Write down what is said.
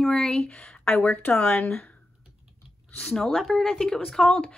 January, I worked on Snow Leopard, I think it was called.